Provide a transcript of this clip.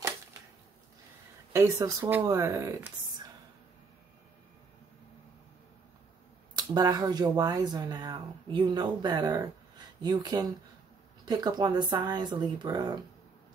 Ace of Swords. But I heard you're wiser now. You know better. You can pick up on the signs, Libra.